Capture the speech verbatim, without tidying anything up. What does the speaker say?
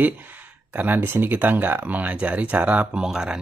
Karena di sini kita nggak mengajari cara pembongkaran.